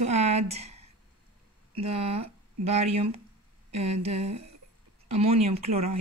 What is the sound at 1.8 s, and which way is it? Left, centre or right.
Speech, centre.